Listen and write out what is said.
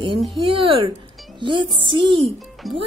In here. Let's see what